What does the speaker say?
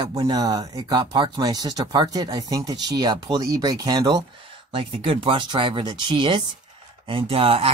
When it got parked, my sister parked it. I think that she pulled the ebrake handle, like the good bus driver that she is, and